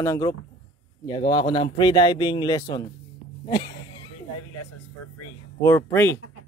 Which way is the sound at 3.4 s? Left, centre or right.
Centre.